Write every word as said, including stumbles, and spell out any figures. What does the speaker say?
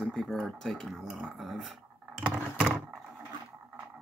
People are taking a lot of.